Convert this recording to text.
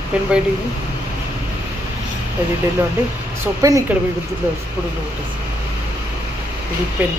Pen బయటికి, అది డెల్లో అండి. సో పెన్ ఇక్కడ పెడుతుంది, ఇప్పుడు పెట్టేసి ఇది పెన్.